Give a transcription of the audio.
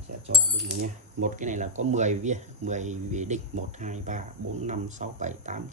Sẽ cho đinh vào nha. Một cái này là có 10 viên, 10 đinh, 1 2 3 4 5 6 7 8.